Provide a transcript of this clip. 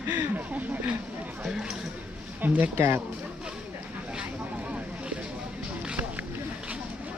บรรยากาศ